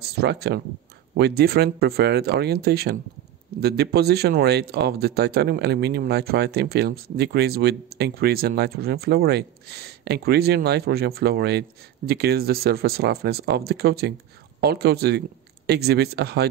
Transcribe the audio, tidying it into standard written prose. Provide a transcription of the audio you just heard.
Structure with different preferred orientation. The deposition rate of the titanium aluminum nitride thin films decreases with increasing nitrogen flow rate. Increasing nitrogen flow rate decreases the surface roughness of the coating. All coating exhibits a high